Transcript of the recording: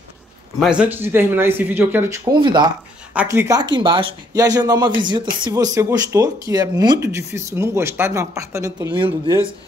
Mas antes de terminar esse vídeo, eu quero te convidar a clicar aqui embaixo e agendar uma visita se você gostou, que é muito difícil não gostar de um apartamento lindo desse.